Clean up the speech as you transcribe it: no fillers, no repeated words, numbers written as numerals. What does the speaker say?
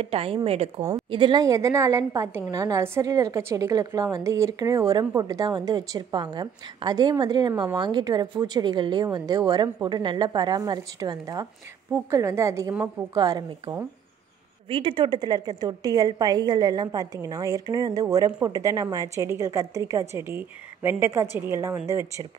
Time எடுக்கும். இதெல்லாம் எதனாலன்னு பார்த்தீங்கன்னா, நர்சரியில் இருக்க செடிகளுக்கெலாம் வந்து ஏற்கனவே உரம் போட்டு தான் வந்து வச்சுருப்பாங்க. அதே மாதிரி நம்ம வாங்கிட்டு வர பூச்செடிகள்லேயும் வந்து உரம் போட்டு நல்லா பராமரிச்சுட்டு வந்தால் பூக்கள் வந்து அதிகமாக பூக்க ஆரம்பிக்கும். வீட்டு தோட்டத்தில் இருக்க தொட்டிகள், பைகள் எல்லாம் பார்த்திங்கன்னா ஏற்கனவே வந்து உரம் போட்டு தான் நம்ம செடிகள், கத்திரிக்காய் செடி, வெண்டைக்காய் செடியெல்லாம் வந்து வச்சுருப்போம்.